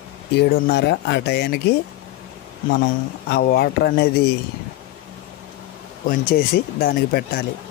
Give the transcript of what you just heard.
7:30 ఆ టయానికి మనం ఆ వాటర్ అనేది వంచేసి దానికి పెట్టాలి.